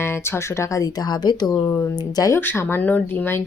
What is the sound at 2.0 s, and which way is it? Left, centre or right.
Speech, left.